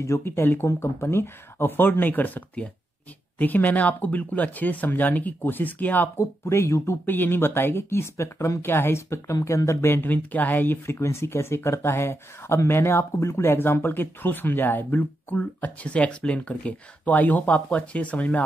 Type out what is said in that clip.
जो कि telecom company afford नहीं कर सकती है। देखिए, मैंने आपको बिल्कुल अच्छे से समझाने की कोशिश की है। आपको पूरे यूट्यूब पे ये नहीं बताएगा कि स्पेक्ट्रम क्या है, स्पेक्ट्रम के अंदर बैंडविड्थ क्या है, ये फ्रीक्वेंसी कैसे करता है। अब मैंने आपको बिल्कुल एग्जांपल के थ्रू समझाया है, बिल्कुल अच्छे से एक्सप्लेन करके। तो I hope आपको अच्छे से समझ में।